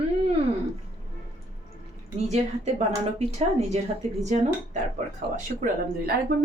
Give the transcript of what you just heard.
নিজের হাতে বানানো পিঠা, নিজের হাতে ভিজানো, তারপর খাওয়া, শুকুর আলহামদুলিল্লাহ। আরেকবার।